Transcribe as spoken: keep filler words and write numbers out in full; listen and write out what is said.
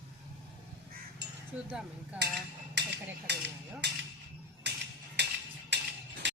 చూద్దాం ఇంకా ఎక్కడెక్కడ ఉన్నాయో.